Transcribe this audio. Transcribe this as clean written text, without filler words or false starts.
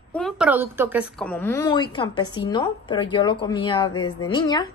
Un producto que es como muy campesino, pero yo lo comía desde niña.